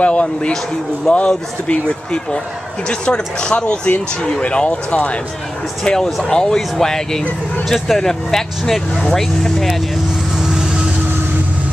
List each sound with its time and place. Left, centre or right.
0.0 s speech: left
6.0 s speech: centre
6.3 s speech: centre
10.4 s vehicle: centre